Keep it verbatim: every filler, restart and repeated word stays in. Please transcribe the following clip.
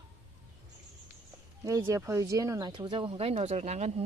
Ei je phai je no naithokjago hingkai nojor nangan.